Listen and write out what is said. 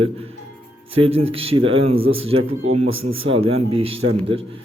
Sevdiğiniz kişiyle aranızda sıcaklık olmasını sağlayan bir işlemdir.